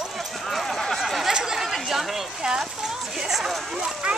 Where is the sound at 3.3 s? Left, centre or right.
Centre.